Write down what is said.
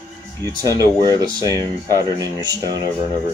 You tend to wear the same pattern in your stone over and over.